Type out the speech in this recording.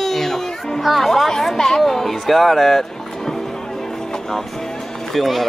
Oh, that's cool. He's got it. I'm feeling that.